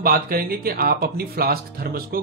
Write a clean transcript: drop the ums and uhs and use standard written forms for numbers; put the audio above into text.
बात करेंगे कि आप अपनी फ्लास्क थर्मस को